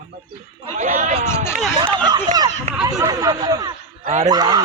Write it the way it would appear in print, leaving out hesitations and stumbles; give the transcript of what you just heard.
আরে।